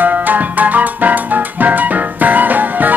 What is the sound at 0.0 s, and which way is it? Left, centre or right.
Music, right.